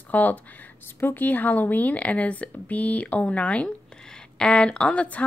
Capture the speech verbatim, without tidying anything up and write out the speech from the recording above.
Called Spooky Halloween and is B oh nine. And on the top